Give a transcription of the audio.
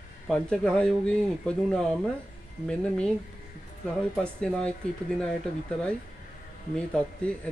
පංචග්‍රහ යෝගයෙන් ඉපදුනාම මෙන්න මේ ග්‍රහ පස් දෙනා එක්ක ඉපදින අයට විතරයි මේ තත්ත්වය.